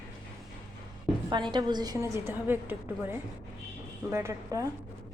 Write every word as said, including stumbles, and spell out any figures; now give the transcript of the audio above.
পানিটা বুঝে শুনে দিতে হবে একটু একটু করে। ব্যাটারটা।